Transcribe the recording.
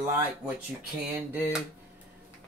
Like what you can do.